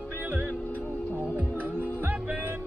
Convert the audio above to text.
Feeling.